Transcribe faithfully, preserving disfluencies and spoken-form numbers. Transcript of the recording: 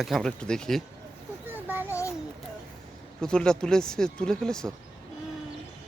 আমরা একটু দেখি। পুতুলটা তুলেছে, তুলে ফেলেছো?